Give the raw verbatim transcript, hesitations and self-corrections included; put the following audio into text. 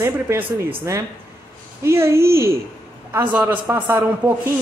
Sempre penso nisso, né? E aí, as horas passaram um pouquinho.